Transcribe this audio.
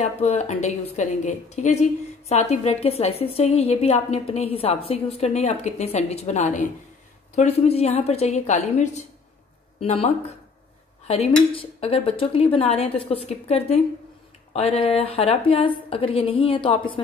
आप अंडे यूज़ करेंगे, ठीक है जी। साथ ही ब्रेड के स्लाइसेस चाहिए, ये भी आपने अपने हिसाब से यूज़ करने हैं, आप कितने सैंडविच बना रहे हैं। थोड़ी सी मुझे यहाँ पर चाहिए काली मिर्च, नमक, हरी मिर्च। अगर बच्चों के लिए बना रहे हैं तो इसको स्किप कर दें। और हरा प्याज अगर ये नहीं है तो आप इसमें